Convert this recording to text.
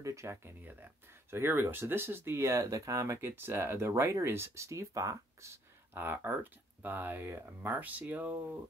To check any of that. So here we go. So this is the comic. It's the writer is Steve Foxe, art by Marcio.